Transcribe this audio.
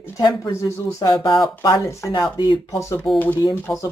Temperance is also about balancing out the possible with the impossible.